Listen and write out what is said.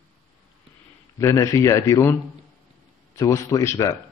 لنا فيه يعدلون توسط وإشباع.